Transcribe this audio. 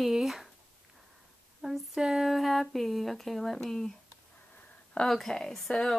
I'm so happy. Okay, let me... Okay, so